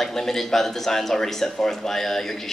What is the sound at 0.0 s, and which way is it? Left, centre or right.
Speech, centre.